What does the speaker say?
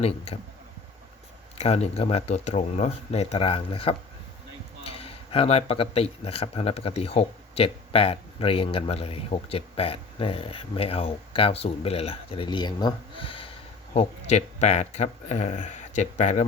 1 ครับ 91 ก็มาตัวตรงเนาะในตารางนะครับ ฮานอยปกตินะครับฮานอยปกติ 6 7 8 เรียงกันมาเลย 6 7 8นะไม่เอา 90 ไปเลยล่ะ จะได้เรียงเนาะ6 7 8 ครับ78 ก็